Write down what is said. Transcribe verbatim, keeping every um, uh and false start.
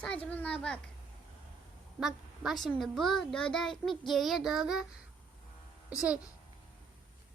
Sadece bunlar bak. Bak bak şimdi bu dörde gitmek geriye doğru şey.